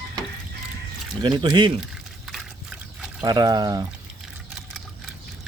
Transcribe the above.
Ganituhin para.